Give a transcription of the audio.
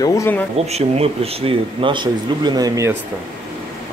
Ужина. В общем, мы пришли в наше излюбленное место.